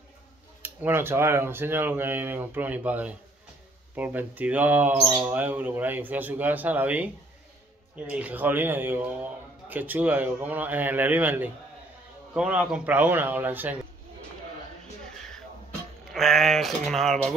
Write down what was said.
Bueno, chavales, os enseño lo que me compró mi padre. Por 22 euros por ahí. Fui a su casa, la vi y le dije, jolines, digo, qué chula, digo, ¿cómo no? En el Leroy Merlin. ¿Cómo no has comprado una? Os la enseño. Es como una barbacoa.